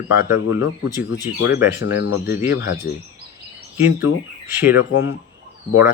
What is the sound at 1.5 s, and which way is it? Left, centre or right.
Speech, centre.